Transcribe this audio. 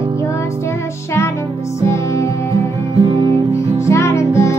You're still shining the same, shining the